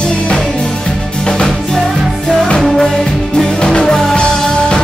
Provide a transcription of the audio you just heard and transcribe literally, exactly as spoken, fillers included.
Just the way you are.